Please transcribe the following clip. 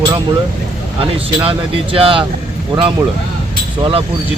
पुरामुळं आणि सीना नदीच्या पुरामुळं सोलापूर जिल्ह्यात.